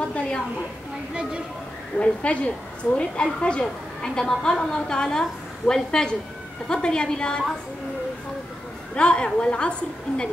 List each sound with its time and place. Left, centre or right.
2.0 s a woman's voice: left
8.9 s a woman's voice: left